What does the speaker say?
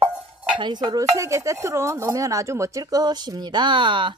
다이소를 3개 세트로 놓으면 아주 멋질 것입니다.